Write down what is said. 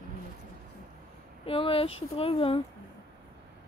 Ja, aber er ist schon drüber.